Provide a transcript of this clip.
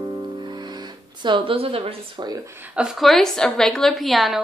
So those are the verses for you. Of course, a regular piano.